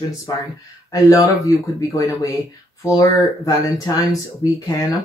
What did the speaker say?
Transpiring. A lot of you could be going away for Valentine's weekend.